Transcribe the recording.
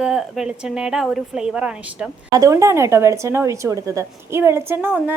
വെളിച്ചെണ്ണയുടെ ആ ഒരു ഫ്ലേവറാണ് ഇഷ്ടം. അതുകൊണ്ടാണ് കേട്ടോ വെളിച്ചെണ്ണ ഒഴിച്ചു കൊടുത്തത്. ഈ വെളിച്ചെണ്ണ ഒന്ന്